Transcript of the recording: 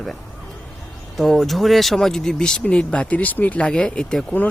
তো জোহরের সময় যদি 20 মিনিট বা 30 মিনিট লাগে, এতে কোনো